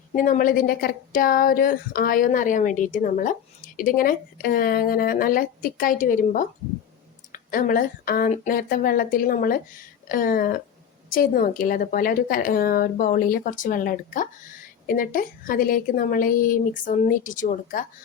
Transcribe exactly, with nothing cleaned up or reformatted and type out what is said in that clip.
ഇനി നമ്മളിതിന്റെ കറക്റ്റ് ആ ഒരു ആയോന്ന് അറിയാൻ വേണ്ടിയിട്ട് നമ്മൾ ഇതിങ്ങനെ ഇങ്ങനെ നല്ല തിക്കായിട്ട് വരുമ്പോൾ നമ്മൾ നേരത്തെ വെള്ളത്തിൽ നമ്മൾ ചെയ്ത് നോക്കിയില്ല, അതുപോലെ ഒരു ഒരു ബൗളിൽ കുറച്ച് വെള്ളം എടുക്കുക. എന്നിട്ട് അതിലേക്ക് നമ്മൾ ഈ മിക്സ് ഒന്ന് ഇറ്റിച്ച് കൊടുക്കുക.